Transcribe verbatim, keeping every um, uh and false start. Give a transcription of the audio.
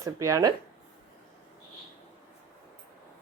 റെസിപ്പിയാണ്.